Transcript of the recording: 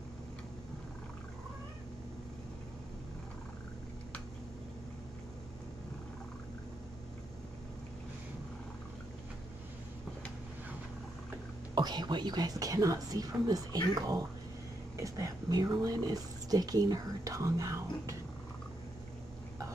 Okay, what you guys cannot see from this angle is that Marilyn is sticking her tongue out.